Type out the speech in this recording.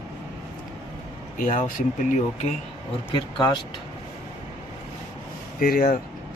यहाँ simply okay और फिर कास्ट, फिर यह।